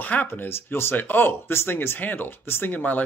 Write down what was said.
Happen is you'll say, oh, this thing is handled. This thing in my life